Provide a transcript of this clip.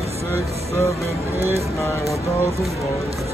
6, 7, 8, 9, 1,000, 1,